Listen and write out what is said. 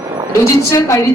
രുചിച്ച് കഴി.